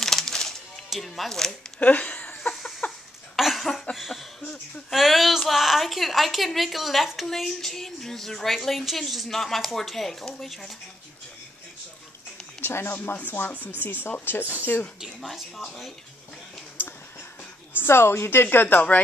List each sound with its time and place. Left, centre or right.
0.0 s music: centre
0.8 s a woman's voice: centre
1.8 s a sound: left
3.3 s a sound: centre
3.9 s a woman's voice: centre
12.6 s speech: left
12.9 s speech: left
15.2 s a woman's voice: centre
16.8 s a sound: left
17.7 s a woman's voice: left